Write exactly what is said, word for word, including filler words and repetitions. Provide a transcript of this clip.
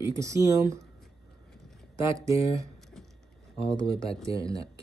You can see them back there, all the way back there in that.